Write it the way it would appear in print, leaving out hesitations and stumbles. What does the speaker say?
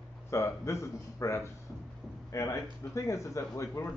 So this is perhaps, and the thing is that like when we're